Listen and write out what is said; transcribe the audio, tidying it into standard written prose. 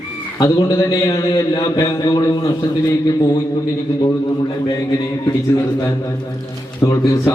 അതുകൊണ്ട് തന്നെയാണ് എല്ലാ ബാങ്കുകളും നഷ്ടത്തിലേക്ക് പോയിക്കൊണ്ടിരിക്കുമ്പോഴും നമ്മുടെ ബാങ്കിനെ പിടിച്ചു നിർത്താൻ നമ്മൾക്ക്.